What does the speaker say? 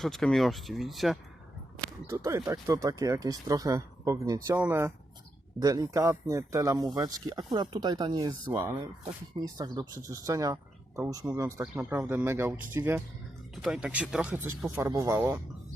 Troszeczkę miłości, widzicie? Tutaj tak to takie jakieś trochę pogniecione, delikatnie te lamóweczki. Akurat tutaj ta nie jest zła, ale w takich miejscach do przeczyszczenia, to już mówiąc tak naprawdę mega uczciwie, tutaj tak się trochę coś pofarbowało.